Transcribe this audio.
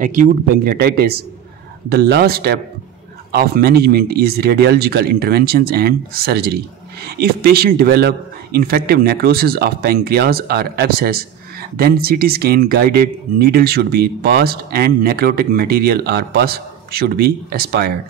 Acute pancreatitis, the last step of management is radiological interventions and surgery. If patient develop infective necrosis of pancreas or abscess, then CT scan guided needle should be passed and necrotic material or pus should be aspired.